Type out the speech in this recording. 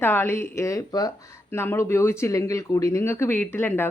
താളി ഇപ്പോൾ നമ്മൾ ഉപയോഗിച്ചില്ലെങ്കിൽ കൂടി നിങ്ങൾക്ക് വീട്ടിലുണ്ടാക്കാം.